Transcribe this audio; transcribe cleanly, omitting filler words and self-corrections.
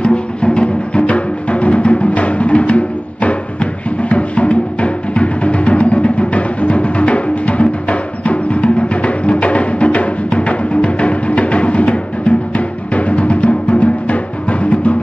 (no speech)